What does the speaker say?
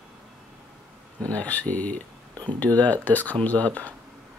And actually, don't do that, this comes up.